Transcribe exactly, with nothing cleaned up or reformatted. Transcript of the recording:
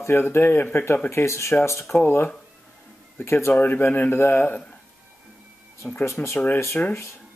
The other day I picked up a case of Shasta Cola. The kids already been into that. Some Christmas erasers.